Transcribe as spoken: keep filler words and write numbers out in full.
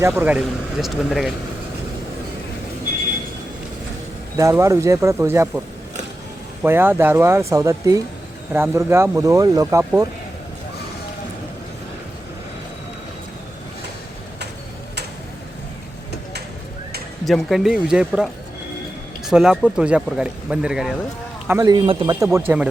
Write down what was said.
ತುಳಜಾಪುರ ಗಾಡಿ ಜಸ್ಟ್ ಬಂದರೆ ಗಾಡಿ. ಧಾರವಾಡ, ವಿಜಯಪುರ, ತುಳಜಾಪುರ, ವಯಾ ಧಾರವಾಡ, ಸವದತ್ತಿ, ರಾಮದುರ್ಗ, ಮುಧೋಳ್, ಲೋಕಾಪುರ್. ಜಮಖಂಡಿ, ವಿಜಯಪುರ, ಸೊಲ್ಲಾಪುರ, ತುಳಜಾಪುರ ಗಾಡಿ ಬಂದಿರೋ ಗಾಡಿ ಅದು. ಆಮೇಲೆ ಈಗ ಮತ್ತೆ ಮತ್ತೆ ಬೋರ್ಡ್ ಚೇಂಜ್ ಮಾಡಿದ್ರು.